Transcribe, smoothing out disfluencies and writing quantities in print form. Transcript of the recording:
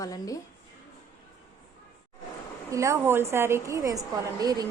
ఇలా హోల్ శారీకి వేసుకోవాలండి. రింగ్.